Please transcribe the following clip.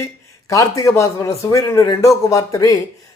కార్తీక మాసమున సువీరుని రెండో కుమార్తెని